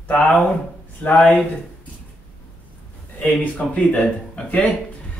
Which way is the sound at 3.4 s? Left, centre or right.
Left.